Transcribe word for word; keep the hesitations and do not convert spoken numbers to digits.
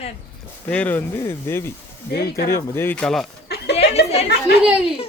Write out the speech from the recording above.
பேர் வந்து தேவி. தேவி தெரியும், தேவி கலா. ஸ்ரீதேவி.